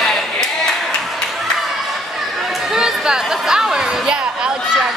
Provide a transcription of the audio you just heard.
Who is that? That's ours. Yeah, Alex Jack.